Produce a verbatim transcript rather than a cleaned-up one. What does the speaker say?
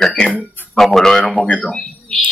Aquí vamos a ver un poquito.